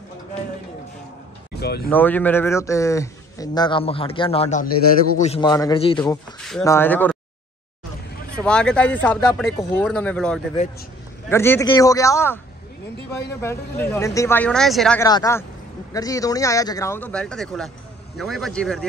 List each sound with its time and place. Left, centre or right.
1.6 s speech: left
1.9 s a man's voice: centre
8.4 s a man's voice: centre
15.0 s a man's voice: centre